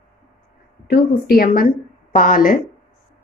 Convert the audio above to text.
250 ml பால்.